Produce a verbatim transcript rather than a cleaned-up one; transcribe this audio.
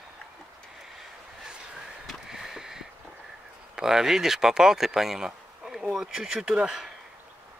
Видишь, попал ты по ним? Вот, чуть-чуть туда.